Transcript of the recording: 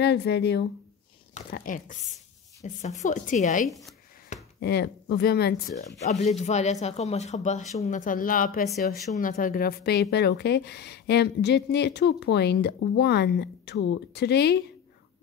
L-value ta' x. Issa fuq tiegħi, ovvjament qabli tvarja tagħkom għax ħabba ħxuna tal-lapes jew ħxuna tal-graph paper, ok? Ġietni 2.123.